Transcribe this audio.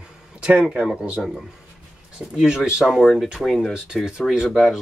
10 chemicals in them. So usually somewhere in between those two. 3 is about as